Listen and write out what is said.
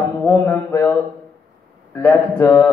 Some women will lack the